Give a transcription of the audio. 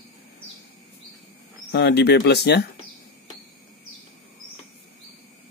Di B plusnya.